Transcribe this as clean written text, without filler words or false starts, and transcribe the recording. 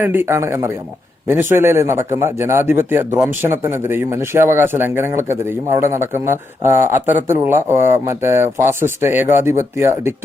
വേണ്ടി ആണ് എന്നറിയാമോ? വെനിസ്വേലയിൽ നടക്കുന്ന ജനാധിപത്യ ധ്വംസനത്തിനെതിരെയും മനുഷ്യാവകാശ ലംഘനങ്ങൾക്കെതിരെയും അവിടെ നടക്കുന്ന അത്തരത്തിലുള്ള മറ്റേ ഫാസിസ്റ്റ് ഏകാധിപത്യ.